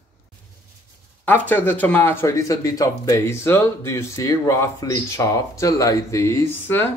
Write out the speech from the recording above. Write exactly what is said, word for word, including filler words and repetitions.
After the tomato, a little bit of basil, do you see, roughly chopped like this.